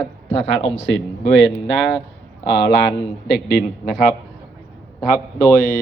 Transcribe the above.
ธนาคารออมสินบริเวณหน้า ลานเด็กดินนะครับ โดย